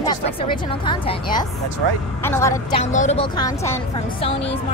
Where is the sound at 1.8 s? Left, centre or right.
Right.